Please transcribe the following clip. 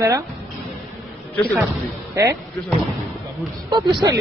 Ποιος θέλει να σου πει; Ποιος θέλει να σου πει; Όποιος θέλει.